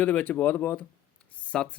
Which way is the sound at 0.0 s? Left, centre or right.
Left.